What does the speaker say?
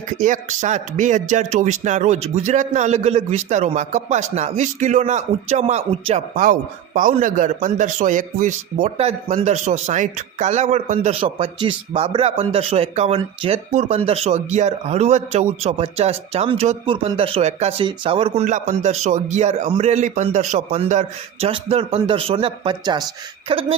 1/7/2024ના રોજ ગુજરાતના અલગ અલગ વિસ્તારોમાં કપાસના 20 કિલોના ઊંચામાં ઊંચા ભાવ: ભાવનગર 1521, બોટાદ 1560, કાલાવડ 1525, બાબરા 1551, જેતપુર 1511, હળવદ 1450, જામજોધપુર 1581, સાવરકુંડલા 1511, અમરેલી 1515, જસદણ 1550. ખેડૂત.